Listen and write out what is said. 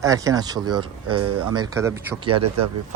Erken açılıyor. Amerika'da birçok yerde tabii.